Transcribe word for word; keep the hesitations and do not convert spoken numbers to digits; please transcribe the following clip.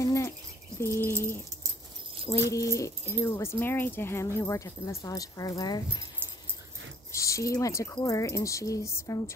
The lady who was married to him, who worked at the massage parlor, she went to court, and she's from